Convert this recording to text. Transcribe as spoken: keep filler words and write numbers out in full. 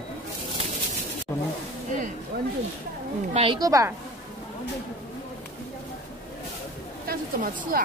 嗯，买一个吧。但是怎么吃啊？